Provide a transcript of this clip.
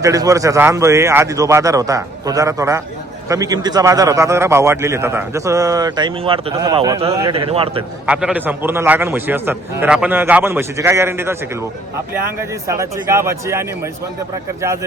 40 वर्षाचा अनुभव आहे. आधी जो बाजार होता तो जरा थोडा कमी किमतीचा बाजार होता, आता जरा भाव वाढलेले आहेत. आता जसं टायमिंग वाढतोय तसं भाव आता या ठिकाणी वाढतोय. आपल्याकडे संपूर्ण लागण म्हशी असतात, तर आपण गाभण म्हशीची काय गॅरंटी देऊ शकेल भाऊ? आपल्या अंगाची, साडाची, गाभाची आणि म्हैस कोणत्या प्रकारची आजारी.